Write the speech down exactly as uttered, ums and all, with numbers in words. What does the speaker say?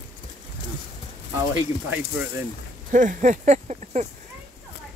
Oh, he can pay for it then.